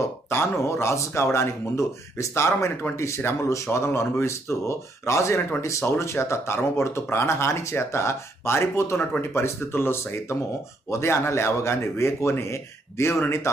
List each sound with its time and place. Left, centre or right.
0.0 s speech: left